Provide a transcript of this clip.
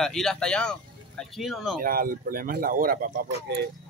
Ir hasta allá, al chino, no. Mira, el problema es la hora, papá, porque...